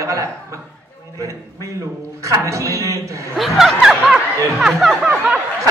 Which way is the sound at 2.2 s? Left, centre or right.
Right.